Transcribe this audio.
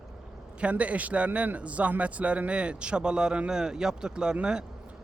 Kendi eşlerinin zahmetlerini, çabalarını, yaptıklarını.